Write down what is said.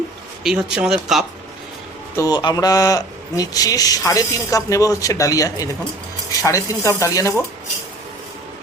এই হচ্ছে আমাদের কাপ। তো আমরা নিচ্ছি 3.5 কাপ নেব হচ্ছে ডালিয়া। এই দেখুন, 3.5 কাপ ডালিয়া নেব।